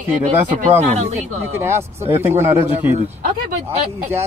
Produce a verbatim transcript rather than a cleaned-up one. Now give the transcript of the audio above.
That's the problem. You can, you can ask some I think we're not educated. Okay, but uh,